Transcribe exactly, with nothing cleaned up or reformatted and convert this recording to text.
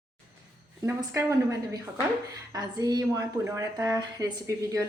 নমস্কাৰ বন্ধু বান্ধৱীসকল, আজি মই পুনৰ এটা ৰেচিপি ভিডিঅ'।